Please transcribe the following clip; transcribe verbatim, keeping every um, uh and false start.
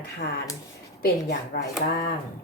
คารเป็นอย่างไรบ้าง